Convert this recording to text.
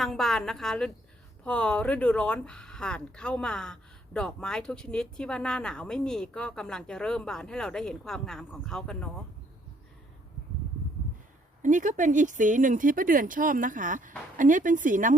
ลังบานนะคะ พอฤดูร้อนผ่านเข้ามา ดอกไม้ทุกชนิดที่ว่าหน้าหนาวไม่มีก็กำลังจะเริ่มบานให้เราได้เห็นความงามของเขากันเนาะ อันนี้ก็เป็นอีกสีหนึ่งที่ป้าเดือนชอบนะคะ อันนี้เป็นสีน้ำ